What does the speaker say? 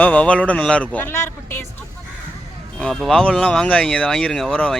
வவ்வாலோட நல்லாயிருக்கும். நல்லா இருக்கும் டேஸ்ட். அப்போ வாவல்லாம் வாங்காதீங்க, இதை வாங்கிருங்க, ஓரா.